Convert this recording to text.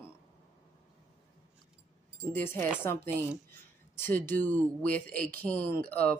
This has something to do with a king of